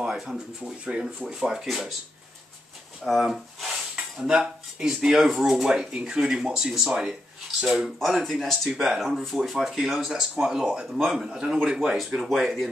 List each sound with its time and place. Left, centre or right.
0.0 s speech: centre
3.0 s dishes: centre
4.2 s speech: centre
8.2 s speech: centre
8.9 s speech: centre
12.0 s speech: centre